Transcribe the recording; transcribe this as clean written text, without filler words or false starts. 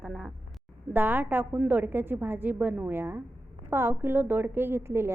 डाळ टाकून दोडक्याची भाजी बनवूया. पाव किलो दोडके घेतलेले.